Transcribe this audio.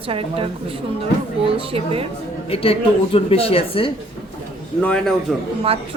আরেকটা খুব সুন্দর গোল শেপের। এটা একটু ওজন বেশি আছে, 9 আনা ওজন। মাত্র।